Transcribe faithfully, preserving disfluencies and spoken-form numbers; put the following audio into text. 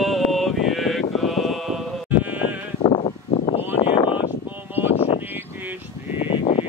Vijeka. On je vaš pomoćnik i štitnik.